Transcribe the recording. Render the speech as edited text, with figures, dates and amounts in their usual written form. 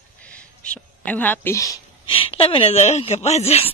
So, I'm happy. Lami na sa kapajas.